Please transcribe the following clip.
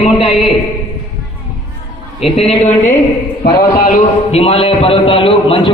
ఏముంటాయి? ఎత్తైనటువంటి పర్వతాలు, హిమాలయ పర్వతాలు, మంచు.